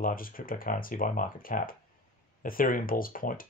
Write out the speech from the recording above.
Largest cryptocurrency by market cap. Ethereum bulls point